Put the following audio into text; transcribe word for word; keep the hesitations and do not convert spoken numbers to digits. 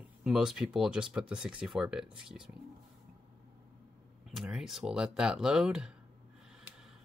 Most people will just put the sixty-four bit, excuse me. All right, so we'll let that load.